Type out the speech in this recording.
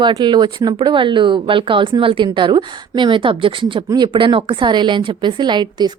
వాటిల్లో వచ్చినప్పుడు వాళ్ళకి కావాల్సిన వాళ్ళు తింటారు. మేమైతే అబ్జెక్షన్ చెప్పము. ఎప్పుడైనా ఒక్కసారి అని చెప్పేసి లైట్.